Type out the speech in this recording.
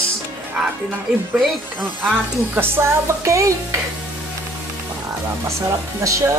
Atin ang i-bake ang ating cassava cake para masarap na siya.